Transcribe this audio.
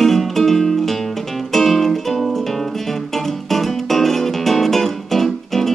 (no speech)